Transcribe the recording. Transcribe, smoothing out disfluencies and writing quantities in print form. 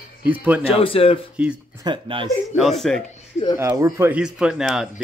He's putting out Joseph. He's nice. That was sick. Yeah. He's putting out.